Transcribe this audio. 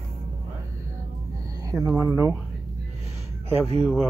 And I want to know, have you